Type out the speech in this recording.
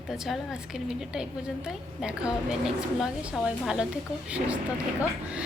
তো চলো আজকের ভিডিওটা এই পর্যন্তই, দেখা হবে নেক্সট ব্লগে। সবাই ভালো থেকো, সুস্থ থেকো।